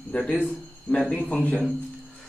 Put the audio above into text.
That is mapping function.